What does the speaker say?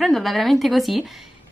È andata veramente così.